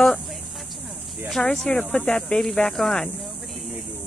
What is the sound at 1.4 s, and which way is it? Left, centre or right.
A woman's voice, left.